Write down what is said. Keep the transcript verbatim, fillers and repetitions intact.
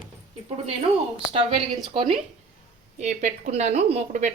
ఇప్పుడు నేను స్టవ్ వెలిగించుకొని పెట్టుకున్నాను, మూకుడు.